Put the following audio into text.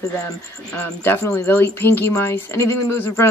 For them. Definitely, they'll eat pinky mice, anything that moves in front